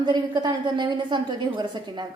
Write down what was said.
जरी विकत आणलं तर नवीनच आणतो देवघरासाठी ना.